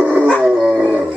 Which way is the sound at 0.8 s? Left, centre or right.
Centre.